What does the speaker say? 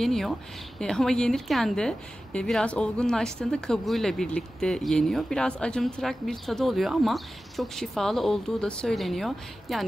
Yeniyor. Ama yenirken de biraz olgunlaştığında kabuğuyla birlikte yeniyor. Biraz acımtırak bir tadı oluyor ama çok şifalı olduğu da söyleniyor. Yani.